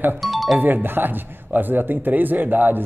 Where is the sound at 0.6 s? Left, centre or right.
Right.